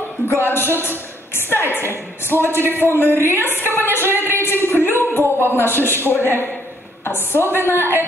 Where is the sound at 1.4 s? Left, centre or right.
Right.